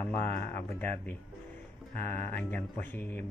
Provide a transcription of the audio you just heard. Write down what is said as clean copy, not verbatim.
Abu Dhabi. Andyan po si